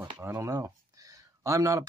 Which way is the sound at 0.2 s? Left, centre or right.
Right.